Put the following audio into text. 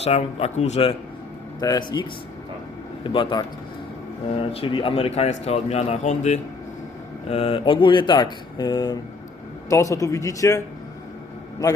W Acurze TSX? Tak. Chyba tak. Czyli amerykańska odmiana Hondy. Ogólnie tak. To, co tu widzicie,